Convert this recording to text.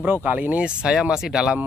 Bro, kali ini saya masih dalam